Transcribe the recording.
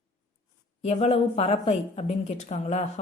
எவ்வளவு பரப்பை அப்படின்னு கேட்டிருக்காங்களா?